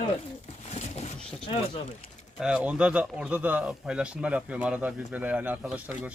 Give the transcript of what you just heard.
Evet. Onda da orada da paylaşımlar yapıyorum arada bir böyle yani arkadaşlar.